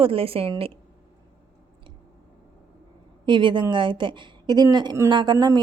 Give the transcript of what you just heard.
వదిలేసేయండి. ఈ విధంగా అయితే ఇది నాకన్నా.